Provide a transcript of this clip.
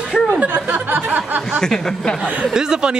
This is the funniest.